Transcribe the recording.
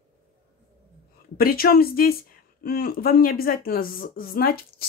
Причем здесь вам не обязательно знать